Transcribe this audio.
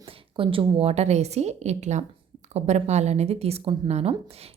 కొంచెం వాటర్ వేసి ఇట్లా కొబ్బరి పాలు అనేది తీసుకుంటున్నాను.